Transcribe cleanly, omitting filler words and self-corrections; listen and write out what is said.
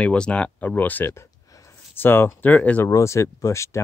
It was not a rosehip. So there is a rosehip bush down.